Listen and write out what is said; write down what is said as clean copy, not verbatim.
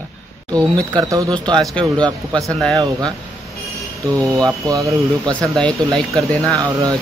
तो उम्मीद करता हूँ दोस्तों आज का वीडियो आपको पसंद आया होगा। तो आपको अगर वीडियो पसंद आए तो लाइक कर देना और।